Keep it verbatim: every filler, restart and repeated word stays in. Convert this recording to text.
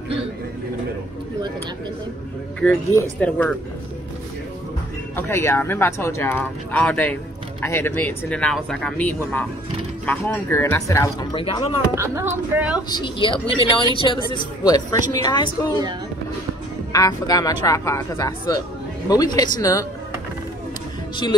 Mm. In the middle. You want the napkin thing? Girl, yes, that'll work. Okay, y'all. Remember I told y'all all day I had events, and then I was like, I'm meeting with my, my homegirl, and I said I was gonna bring y'all along. I'm the homegirl. She, yep, we've been knowing each other since, what, freshman year of high school? Yeah. I forgot my tripod because I suck. But we catching up. She